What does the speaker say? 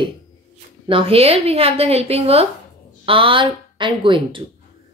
Now here we have the helping verb are and going to.